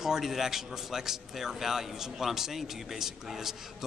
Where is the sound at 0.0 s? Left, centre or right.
Centre.